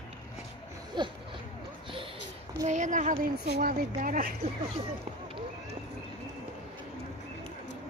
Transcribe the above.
ما يلا هذه نصور الدار.